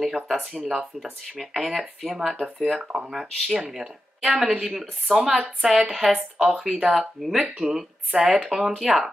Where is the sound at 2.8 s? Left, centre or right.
Right.